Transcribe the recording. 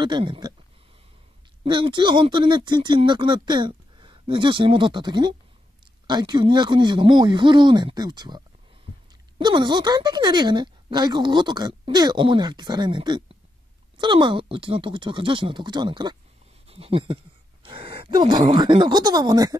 れてんねんて。で、うちは本当にね、チンチンなくなって、で、女子に戻った時に、IQ220 の猛威振るうねんて、うちは。でもね、その端的な例がね、外国語とかで主に発揮されんねんて。それはまあ、うちの特徴か、女子の特徴なんかな。でも、どの国の言葉もね、